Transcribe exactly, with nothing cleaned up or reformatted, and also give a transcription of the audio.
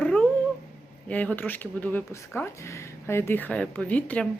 Я його трошки буду випускати, хай дихає повітрям.